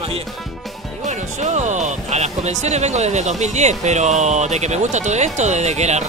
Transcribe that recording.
Más vieja. Y bueno, yo a las convenciones vengo desde el 2010, pero de que me gusta todo esto desde que era